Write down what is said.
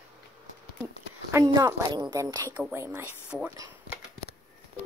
I'm not letting them take away my fort.